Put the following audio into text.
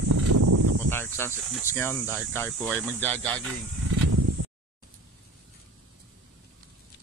Punta po tayo sa Sunset Beach ngayon dahil tayo po ay magja-jogging.